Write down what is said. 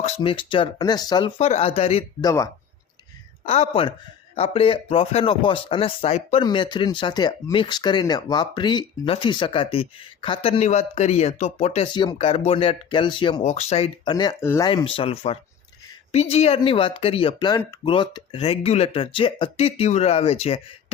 Mixture અને sulphur આધારિત દવા. આ પણ આપણે પ્રોફેનોફોસ અને સાયપરમેથ્રિન સાથે મિક્સ કરીને વાપરી નથી શકાતી. ખાતરની વાત કરીએ તો potassium carbonate, calcium oxide અને લાઇમ સલ્ફર. પીજીઆરની વાત કરીએ, plant growth regulator, જે અતિ તીવ્ર આવે છે.